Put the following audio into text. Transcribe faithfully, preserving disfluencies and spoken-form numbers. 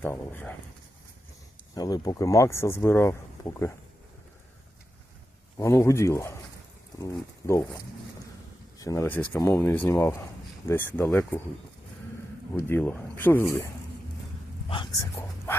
Стало вже. Але поки Макса збирав, поки воно гуділо. Ну, довго. Ще на російськомовний знімав, десь далеко гу- гуділо. Пішли туди. Максику.